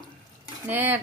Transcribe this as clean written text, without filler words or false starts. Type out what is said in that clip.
ને.